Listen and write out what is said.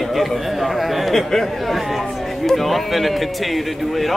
You know, I'm finna continue to do it.